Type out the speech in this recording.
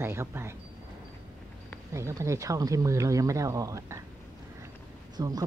ส่เข้าไป ใส่เข้าไปในช่องที่มือเรายังไม่ได้เอาออกอะ สวมเข้า